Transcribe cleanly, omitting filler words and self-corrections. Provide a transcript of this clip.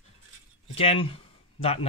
Again, that